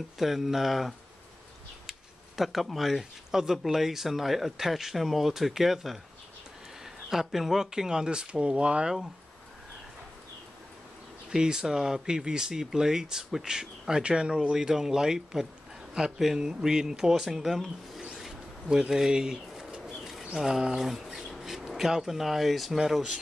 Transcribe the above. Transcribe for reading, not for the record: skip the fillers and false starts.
Then dug up my other blades and I attached them all together. I've been working on this for a while. These are PVC blades, which I generally don't like, but I've been reinforcing them with a galvanized metal.